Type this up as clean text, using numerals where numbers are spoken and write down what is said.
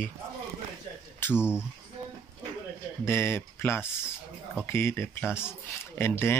To the plus, okay, the plus, and then.